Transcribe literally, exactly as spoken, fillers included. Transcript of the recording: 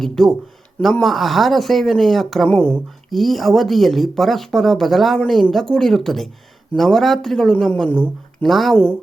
ಇದ್ದು, ನಮ್ಮ ಆಹಾರ ಸೇವನೆಯ ಕ್ರಮವು ಈ ಅವಧಿಯಲ್ಲಿ ಪರಸ್ಪರ ಬದಲಾವಣೆಯಿಂದ ಕೂಡಿರುತ್ತದೆ. ನವರಾತ್ರಿಗಳು ನಮ್ಮನ್ನು ನಾವು.